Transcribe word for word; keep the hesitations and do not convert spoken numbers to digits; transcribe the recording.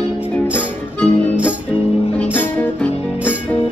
(no speech)